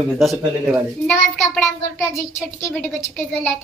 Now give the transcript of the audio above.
10 रुपया ले ले वाले। नमस्कार, प्रणाम करता जी छोटकी बेटी को छुके गला।